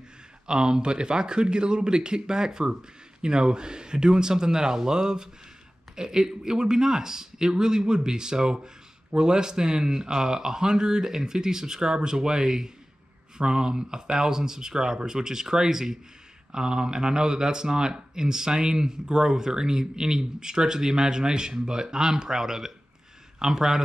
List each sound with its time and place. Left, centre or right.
0.5 s speech: right
13.4 s speech: right
16.5 s speech: right